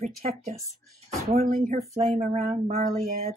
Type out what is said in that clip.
Protect us. Swirling her flame around Marliad,